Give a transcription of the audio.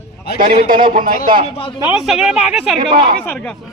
त्यानिमित्तानं पुन्हा एकदा सगळे मागे सारखा, मागे सारखा.